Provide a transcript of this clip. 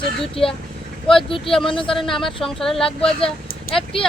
দুটিয়া, ওই দুটিয়া মনে করেন আমার সংসারে লাগবো যে একটি।